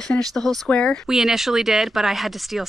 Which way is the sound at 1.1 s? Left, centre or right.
Centre.